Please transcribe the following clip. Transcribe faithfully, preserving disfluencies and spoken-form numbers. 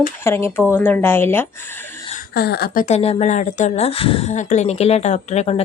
ഇറങ്ങി പോകുന്നുണ്ടായില്ല. അപ്പം തന്നെ നമ്മൾ അടുത്തുള്ള ക്ലിനിക്കിലെ ഡോക്ടറെ കൊണ്ട്.